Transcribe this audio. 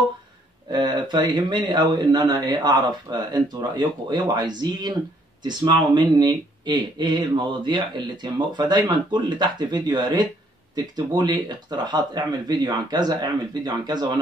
فيهمني قوي ان أنا إيه اعرف انتوا رأيكم إيه وعايزين تسمعوا مني إيه المواضيع اللي تهمكم. فدايما كل تحت فيديو يا ريت تكتبوا لي اقتراحات، اعمل فيديو عن كذا، اعمل فيديو عن كذا، وأنا.